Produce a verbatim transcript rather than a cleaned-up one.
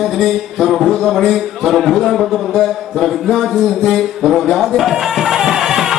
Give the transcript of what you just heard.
சர்வபூதமணி சர்வபூதான் பந்த சர்வ விக்னாசி சர்வ வியாதி.